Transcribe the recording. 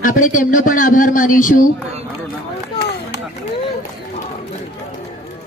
આપણે તેમનો પણ આભાર માનીશું.